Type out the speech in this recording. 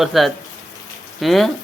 વરસાદ? હે?